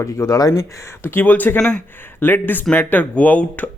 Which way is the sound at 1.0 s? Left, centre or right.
Left.